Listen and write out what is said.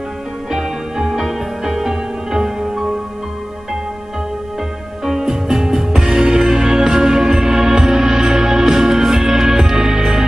(no speech)